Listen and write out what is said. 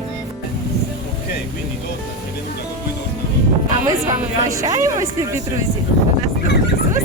Ok, quindi torna, sei venuta con noi, torna. А ми з вами прощаємось, любі друзі. До наступних.